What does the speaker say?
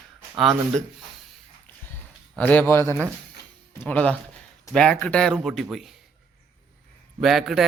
ആന്നുണ്ട്. അതേപോലെ തന്നെ നമ്മളതാ ബാക്ക് ടയറും പൊട്ടിപ്പോയി. Back tyre.